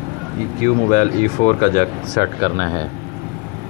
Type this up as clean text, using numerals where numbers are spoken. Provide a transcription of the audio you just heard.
Q mobile E4 का Jack set करना है।